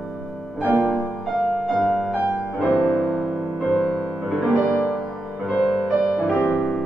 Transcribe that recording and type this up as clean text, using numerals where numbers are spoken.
(no speech)